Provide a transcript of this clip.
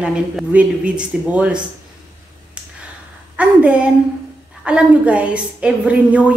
Namin with vegetables. And then, alam nyo guys, every New